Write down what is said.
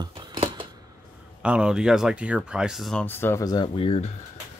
I don't know. Do you guys like to hear prices on stuff? Is that weird?